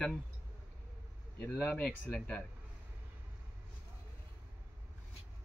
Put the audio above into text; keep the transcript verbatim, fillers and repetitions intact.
எல்லாமே எக்ஸலண்ட்டாக இருக்கு.